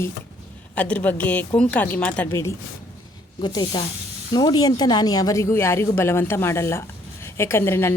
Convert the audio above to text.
ಅದ್ರ ಬಗ್ಗೆ ಕೊಂಕಾಗಿ ಮಾತಾಡಬೇಡಿ, ಗೊತ್ತಾಯ್ತಾ? ನೋಡಿ ಅಂತ ನಾನು ಯಾರಿಗೂ ಬಲವಂತ ಮಾಡಲ್ಲ, ಯಾಕಂದರೆ ನನ್ನ.